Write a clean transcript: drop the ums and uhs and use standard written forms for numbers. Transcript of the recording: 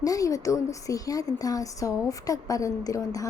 ನಾನಿವತ್ತು ಒಂದು ಸಿಹಿಯಾದಂತಹ ಸಾಫ್ಟಾಗಿ ಬಂದಿರುವಂತಹ.